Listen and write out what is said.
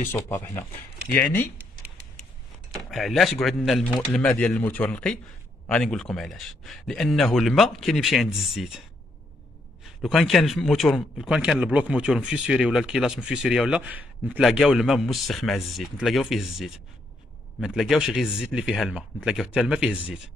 Soupapes هنا. يعني علاش قعدنا الماء ديال الموتور نقي؟ غادي نقول لكم علاش. لأنه الماء كان يمشي عند الزيت. لو كان ال bloc moteur مفيسوري ولا ال culasse مفيسوري ولا، نتلاقاو الماء موسخ مع الزيت، نتلاقاو فيه الزيت، ما نتلاقاوش غير الزيت اللي فيها الماء، نتلاقاو حتى الماء فيه الزيت.